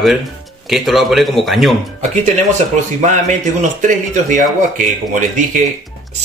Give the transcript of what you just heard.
A ver, que esto lo voy a poner como cañón. Aquí tenemos aproximadamente unos 3 litros de agua que, como les dije,